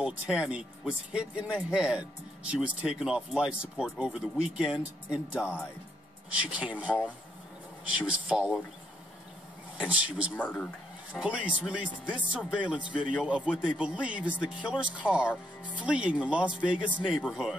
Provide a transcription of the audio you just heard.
Tammy was hit in the head. She was taken off life support over the weekend and died. She came home, she was followed, and she was murdered. Police released this surveillance video of what they believe is the killer's car fleeing the Las Vegas neighborhood.